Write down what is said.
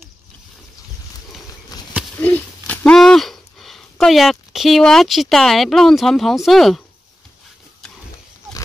Mà có ya khi quá chỉ tại bao nhiêu sản phẩm sư.